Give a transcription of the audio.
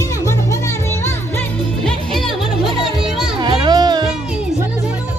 Y las manos para arriba, y las manos para arriba. Salud, salud.